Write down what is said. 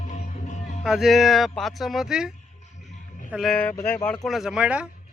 આજે પાંચમ હતી એટલે બધા બાળકોને જમાડ્યા.